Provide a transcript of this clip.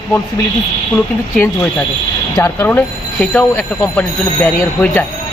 রেসপন্সিবিলিটিসগুলো কিন্তু চেঞ্জ হয়ে থাকে, যার কারণে সেটাও একটা কোম্পানির জন্য ব্যারিয়ার হয়ে যায়।